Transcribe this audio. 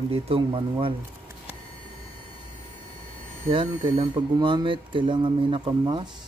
Ditong manual. Yan, kailangan pag gumamit, kailangan may nakamask.